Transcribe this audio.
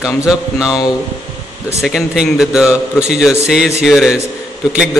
Comes up. Now the second thing that the procedure says here is to click the